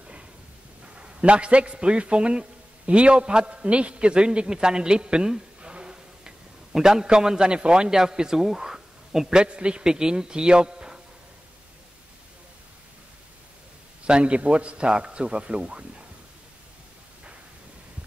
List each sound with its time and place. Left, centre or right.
0.9 s a man's voice: right
14.0 s a man's voice: right